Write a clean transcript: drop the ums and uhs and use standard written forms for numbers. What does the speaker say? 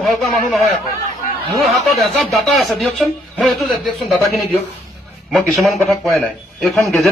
ভয় কৰা মানুহ নহয় আকৌ। মোৰ হাতত এজাপ ডাটা আছে, দিয়কচোন। মই এইটো দিয়কচোন, ডাটাখিনি দিয়ক। মই কিছুমান কথা কোৱাই নাই। এইখন গেজেট।